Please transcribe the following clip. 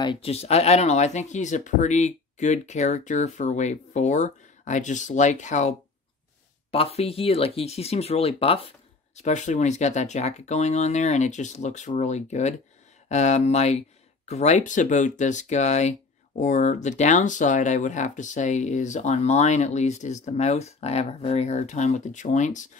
I don't know. I think he's a pretty good character for Wave 4. I just like how buffy he is. Like, he seems really buff, especially when he's got that jacket going on there, and it just looks really good. My gripes about this guy, or the downside I would have to say, is, on mine at least, is the mouth. I have a very hard time with the joints.